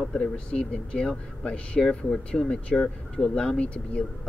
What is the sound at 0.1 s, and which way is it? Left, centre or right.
Speech, centre.